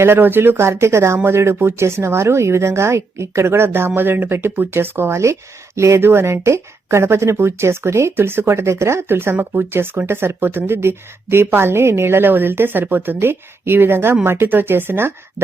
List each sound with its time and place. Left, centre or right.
0.0 s speech: right